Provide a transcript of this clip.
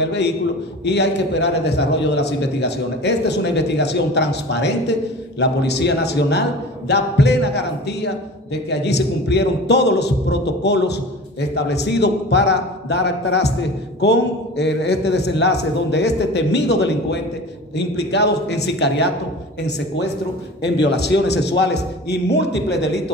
El vehículo y hay que esperar el desarrollo de las investigaciones. Esta es una investigación transparente. La Policía Nacional da plena garantía de que allí se cumplieron todos los protocolos establecidos para dar al traste con este desenlace donde este temido delincuente implicado en sicariato, en secuestro, en violaciones sexuales y múltiples delitos.